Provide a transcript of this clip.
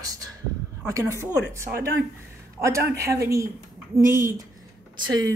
I can afford it, so I don't have any need to